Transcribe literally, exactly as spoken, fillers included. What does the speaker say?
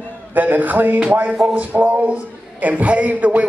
that done cleaned white folks' floors and paved the way.